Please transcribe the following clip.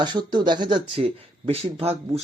তা সত্ত্বেও দেখা যাচ্ছে বেশিরভাগ।